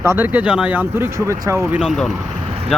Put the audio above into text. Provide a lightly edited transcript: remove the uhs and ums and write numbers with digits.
তাদেরকে জানাই আন্তরিক শুভেচ্ছা ও অভিনন্দন।